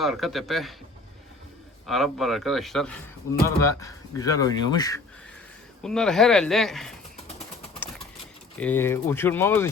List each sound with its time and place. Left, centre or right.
0.0 s speech: centre
1.9 s speech: centre
5.8 s speech: centre
8.6 s speech: centre